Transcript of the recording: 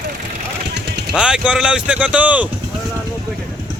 ভাই, করলা উঠতে কত?